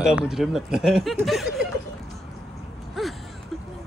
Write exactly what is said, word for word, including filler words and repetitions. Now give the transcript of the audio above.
मुजरिम लगता है।